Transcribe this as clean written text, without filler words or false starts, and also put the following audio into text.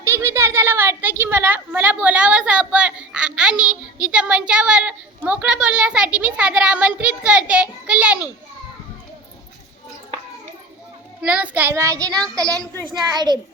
प्रत्येक विद्यार्थ्याला वाटतं की मला मला बोलावंसं, पण आणि इथं मंचावर मोकळं बोलण्यासाठी मी सादर आमंत्रित करते कल्याणी. नमस्कार, माझे नाव कल्याण कृष्णा आडे.